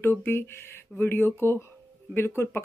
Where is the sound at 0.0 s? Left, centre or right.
Left.